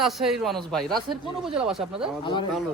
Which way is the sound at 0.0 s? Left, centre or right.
Centre.